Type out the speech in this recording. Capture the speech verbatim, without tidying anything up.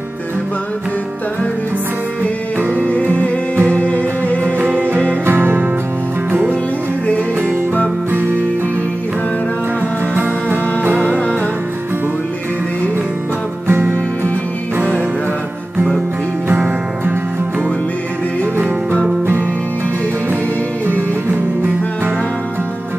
बन तरसे बोले रे पपीहरा, बोले रे पपीहरा, पपीहरा बोले रे पपीहरा।